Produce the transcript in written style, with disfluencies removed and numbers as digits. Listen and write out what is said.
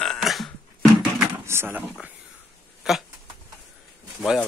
साला। खा। भयो।